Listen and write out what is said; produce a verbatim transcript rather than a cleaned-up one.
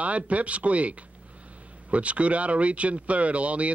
Pipsqueak would scoot out of reach in third along the